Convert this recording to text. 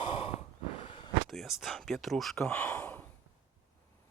Tu jest pietruszka.